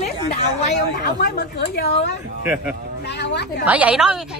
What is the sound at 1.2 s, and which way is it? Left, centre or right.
Speech, left.